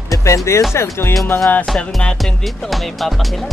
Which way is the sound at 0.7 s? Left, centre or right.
Left.